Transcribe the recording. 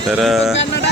तर.